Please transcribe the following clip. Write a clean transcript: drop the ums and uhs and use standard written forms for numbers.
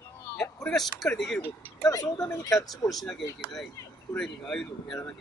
ね、これがしっかりできること。だからそのためにキャッチボールしなきゃいけない。トレーニング、ああいうのをやらなきゃ。